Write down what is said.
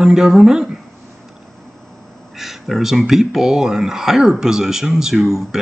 Government. There are some people in higher positions who've